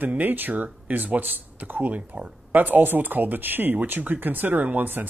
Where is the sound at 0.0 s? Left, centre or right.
Right.